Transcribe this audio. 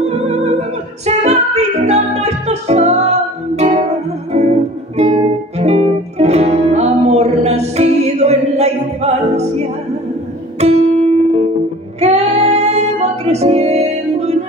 Se va pintando esta sombra, amor nacido en la infancia, que va creciendo en